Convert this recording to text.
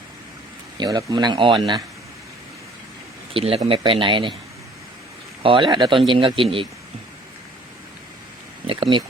หิวแล้วก็มานั่งอ้อนนะ กินแล้วก็ไม่ไปไหนนี่ พอแล้วเดี๋ยวตอนเย็นก็กินอีก เดี๋ยวก็มี